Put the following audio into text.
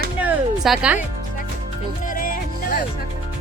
ಸಾಕಾ?